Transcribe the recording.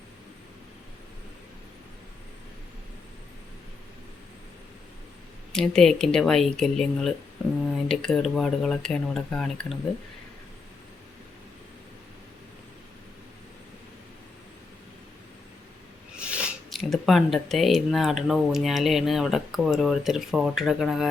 തേക്കിന്റെ വൈകല്യങ്ങൾ, അതിന്റെ കേടുപാടുകളൊക്കെയാണ് ഇവിടെ കാണിക്കണത്. ഇത് പണ്ടത്തെ ഇരുന്ന് ആടണ ഊഞ്ഞാലാണ്. അവിടെയൊക്കെ ഓരോരുത്തർ ഫോട്ടോ എടുക്കണ.